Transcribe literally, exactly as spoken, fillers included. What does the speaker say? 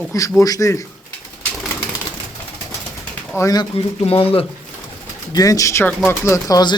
O kuş boş değil. Ayna kuyruk dumanlı. Genç çakmaklı, taze.